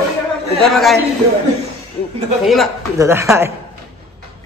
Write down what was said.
ऊपर में का है? सही में दादा है।